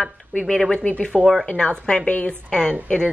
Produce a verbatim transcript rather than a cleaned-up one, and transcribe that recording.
We've made it with meat before, and now it's plant-based, and it is.